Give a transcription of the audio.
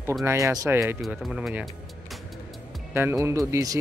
Purnayasa ya itu ya teman-teman ya. Dan untuk di